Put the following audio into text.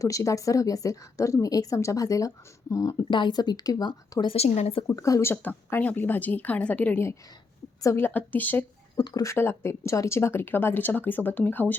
थोडीशी दाटसर हवी असेल तर तुम्ही एक चमचा भाजलेला डाळीचं पीठ किंवा थोडंसं शेंगदाण्याचं कूट घालू शकता आणि आपली भाजी खाण्यासाठी रेडी आहे. चवीला अतिशय उत्कृष्ट लागते. ज्वारीची भाकरी किंवा बाजरीच्या भाकरीसोबत तुम्ही खाऊ शकता.